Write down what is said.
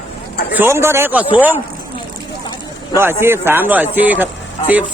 สูงเท่าไหร่ก็สูง 143 104ครับ